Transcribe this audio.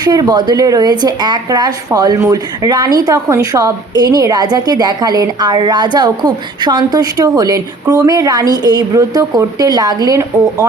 বদলে রয়েছে একরাশ ফলমূল। রানী তখন সব এনে রাজাকে দেখালেন, আর রাজাও খুব সন্তুষ্ট হলেন। ক্রমে রানী এই ব্রত করতে লাগলেন ও।